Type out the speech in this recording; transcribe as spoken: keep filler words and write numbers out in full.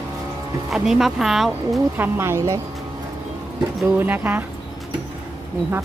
อันนี้มะพร้าวอู้ทำใหม่เลย ดูนะคะ นี่มะ